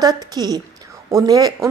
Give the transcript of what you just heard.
की। उन्हें।